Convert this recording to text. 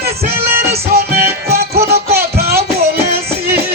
ছেলের সনে কখনো কথা বলেছি?